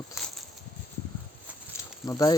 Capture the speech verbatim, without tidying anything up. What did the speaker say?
На.